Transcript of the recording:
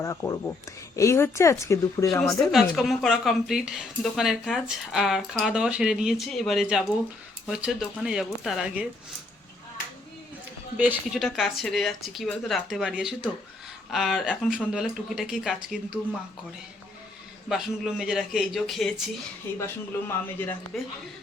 করব। এই হচ্ছে আজকে দুপুরের আমাদের কাজকর্ম করা কমপ্লিট, দোকানের কাজ আর খাওয়া দাওয়া সেরে নিয়েছি। এবারে যাব হচ্ছে দোকানে যাব, তার আগে বেশ কিছুটা কাজ সেরে যাচ্ছি। কি বলতো, রাতে বাড়ি আসি তো, আর এখন সন্ধ্যাবেলা টুকিটাকি কাজ কিন্তু মা করে, বাসনগুলো মেজে রাখে। এই যে খেয়েছি, এই বাসনগুলো মা মেজে রাখবে।